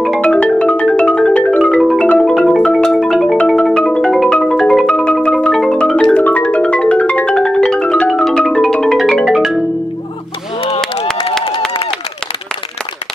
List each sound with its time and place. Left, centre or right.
0.2 s music: centre
2.5 s marimba: centre
3.7 s music: centre
4.3 s marimba: centre
5.5 s music: centre
6.1 s music: left
6.4 s music: centre
8.1 s music: centre
10.8 s a sound: centre